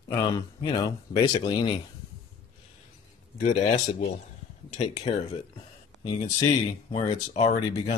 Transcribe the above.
You know, basically any good acid will take care of it. And you can see where it's already begun.